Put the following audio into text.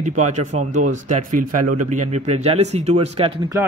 Departure from those that feel fellow WNBA player jealousy towards Caitlin Clark.